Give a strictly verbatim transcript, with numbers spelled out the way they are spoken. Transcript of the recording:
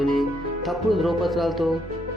తప్పుడు ధ్రువపత్రాలతో.